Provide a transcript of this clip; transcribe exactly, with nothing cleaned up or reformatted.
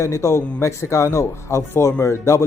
Nitong Meksikano, ang former